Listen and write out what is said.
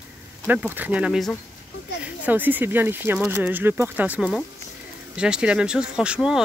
Même pour traîner à la maison. Ça aussi, c'est bien les filles, hein. Moi, je le porte en ce moment. J'ai acheté la même chose. Franchement,